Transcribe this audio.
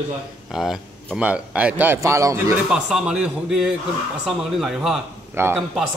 係咁啊，都係花咯，唔要。嗰啲白衫啊，啲紅啲白衫啊，嗰啲泥花，一斤80。